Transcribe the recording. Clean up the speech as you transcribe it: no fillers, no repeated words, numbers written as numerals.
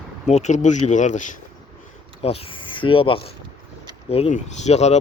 Motor buz gibi kardeş. Bak suya bak. Gördün mü? Sıcak araba.